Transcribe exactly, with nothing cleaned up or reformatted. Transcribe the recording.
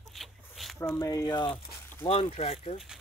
from a uh, lawn tractor.